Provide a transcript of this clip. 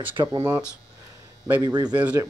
Next couple of months. Maybe revisit it.